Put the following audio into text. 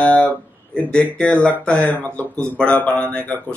ये देख के लगता है मतलब कुछ बड़ा बनाने का।